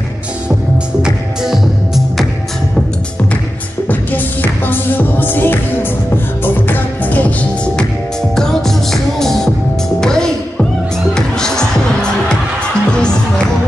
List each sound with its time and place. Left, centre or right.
1.0 s music: centre
3.9 s music: left
8.4 s music: centre